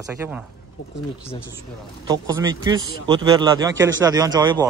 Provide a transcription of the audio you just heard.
Aka buni? 9200 dancha tushib beradi. 9200 o'tib beriladigan, kelishiladigan joyi bor.